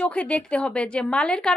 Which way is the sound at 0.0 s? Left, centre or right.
Left.